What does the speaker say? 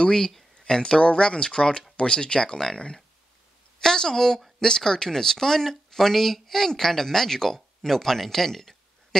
Louie, and Thurl Ravenscroft voices Jack-O-Lantern. As a whole, this cartoon is fun, funny, and kind of magical, no pun intended.